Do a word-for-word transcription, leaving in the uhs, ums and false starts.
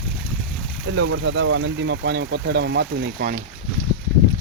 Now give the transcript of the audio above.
એટલો વરસાદ આવે, નદીમાં પાણી, કોથળામાં માતું નહીં પાણી.